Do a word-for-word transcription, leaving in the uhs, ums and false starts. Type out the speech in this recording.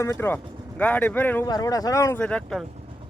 મિત્રો, ગાડી ભરીને ઊભા રોડા ચડાવવાનું છે ટ્રેક્ટર.